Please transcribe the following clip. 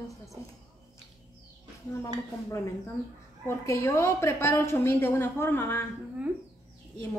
Así. Nos vamos complementando. Porque yo preparo el chomín de una forma, va. Y